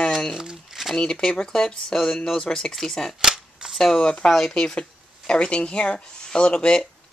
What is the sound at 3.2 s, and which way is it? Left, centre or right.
Cap gun, centre.